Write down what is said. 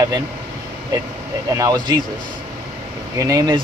Kevin, and I was Jesus. If your name is